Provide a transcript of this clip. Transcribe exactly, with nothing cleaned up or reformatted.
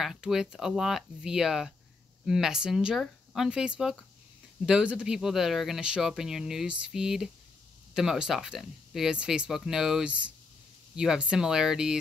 With a lot via Messenger on Facebook, those are the people that are gonna show up in your news feed the most often because Facebook knows you have similarities.